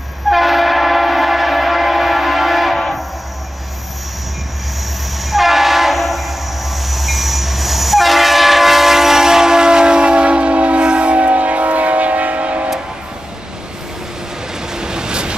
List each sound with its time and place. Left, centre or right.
0.3 s train: centre
5.3 s train horn: centre
6.9 s train: centre; by 12.6 s right
14.7 s train: centre